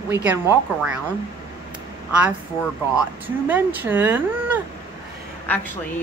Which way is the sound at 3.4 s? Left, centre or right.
Centre.